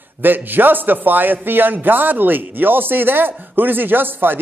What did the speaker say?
That justifieth the ungodly. Do you all see that? Who does he justify?